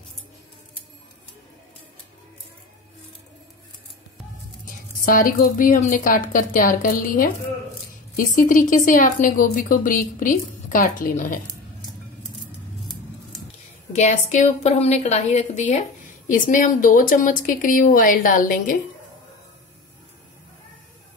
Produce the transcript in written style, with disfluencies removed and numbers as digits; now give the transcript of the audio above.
सारी गोभी हमने काट कर तैयार कर ली है। इसी तरीके से आपने गोभी को बारीक बारीक काट लेना है। गैस के ऊपर हमने कढ़ाई रख दी है। इसमें हम 2 चम्मच के करीब ऑयल डाल लेंगे।